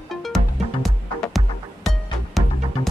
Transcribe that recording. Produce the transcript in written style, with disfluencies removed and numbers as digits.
(no speech)